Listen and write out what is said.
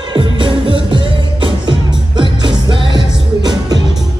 Remember days like just last week.